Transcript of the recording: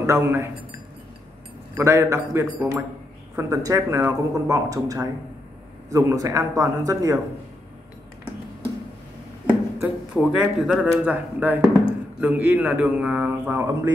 Đồng này. Và đây là đặc biệt của mạch phân tần chép này, nó có một con bọ chống cháy, dùng nó sẽ an toàn hơn rất nhiều. Cách phối ghép thì rất là đơn giản. Đây, đường in là đường vào âm ly.